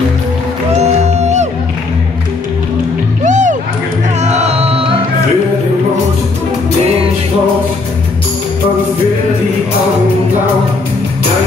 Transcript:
Für den Mund nehm ich rot und für die Augen blau.